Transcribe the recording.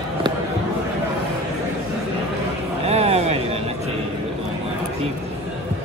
Alrighty then, let's see. What do I want to keep?